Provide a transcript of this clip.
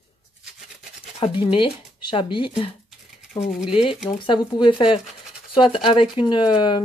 Abîmé, shabby, comme vous voulez. Donc ça, vous pouvez faire soit avec une